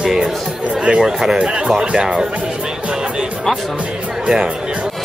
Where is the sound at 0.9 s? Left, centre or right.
Centre.